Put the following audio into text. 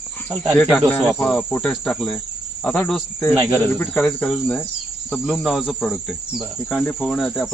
चालतंय. आणखी एक डोस ते टाकलंय, वापरू. पोटॅश टाकलंय. आता डोस ते नाही, गरज रिपीट करायची गरज नाही. आता ब्लूम नावाचं प्रोडक्ट आहे. ही कांडी फुगवण्यासाठी आपण.